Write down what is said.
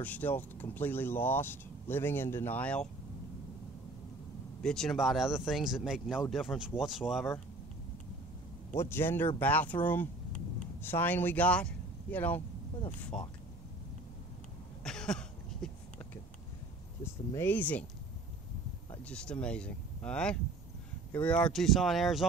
Still completely lost, living in denial, bitching about other things that make no difference whatsoever. What gender bathroom sign we got? You know, what the fuck? Fucking just amazing. Just amazing. All right. Here we are, Tucson, Arizona.